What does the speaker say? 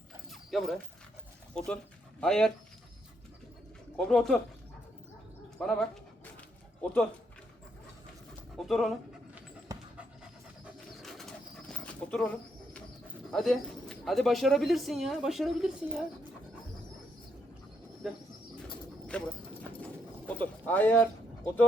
Gel buraya. Otur. Hayır. Kobra otur. Bana bak. Otur. Otur oğlum. Otur oğlum. Hadi. Hadi başarabilirsin ya. Başarabilirsin ya. Gel. Gel buraya. Otur. Hayır. Otur.